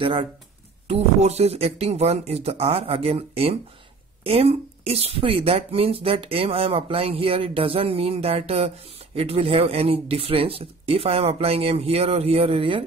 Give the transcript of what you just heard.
There are two forces acting. One is the R, again M. M is free. That means that M I am applying here, it doesn't mean that it will have any difference. If I am applying M here or here or here,